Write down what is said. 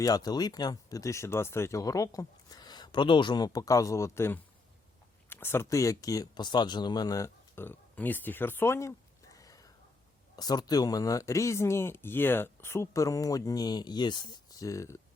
9 липня 2023 року. Продовжуємо показувати сорти, які посаджені у мене в місті Херсоні. Сорти у мене різні, є супермодні, є.